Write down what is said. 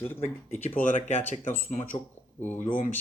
Ve ekip olarak gerçekten sunuma çok yoğun bir